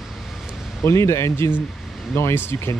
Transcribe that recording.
Only the engine noise you can